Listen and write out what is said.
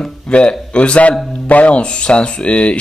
Ve özel BIOS.